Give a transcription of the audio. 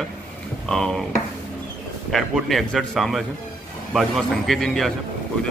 એરપોર્ટની exact સામે છે, બાજુમાં સંકેત ઇન્ડિયા છે. કોઈ.